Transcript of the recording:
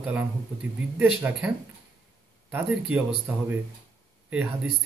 তাআলা আনহুর প্রতি বিদ্বেষ রাখেন, তাদের কি অবস্থা হবে? এই হাদিস।